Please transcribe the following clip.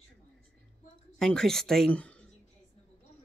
And Christine.